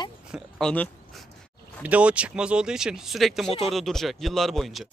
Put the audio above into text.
Anı. Bir de o çıkmaz olduğu için sürekli motorda duracak yıllar boyunca.